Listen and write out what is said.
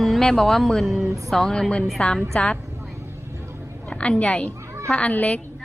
แม่บอกว่า 12,000 หรือ 13,000 จ๊าด ถ้าอันใหญ่ ถ้าอันเล็ก